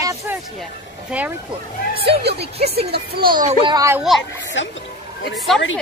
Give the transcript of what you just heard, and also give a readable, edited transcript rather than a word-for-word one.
Effort here. Very good. Soon you'll be kissing the floor where I walk. It's something. It's something.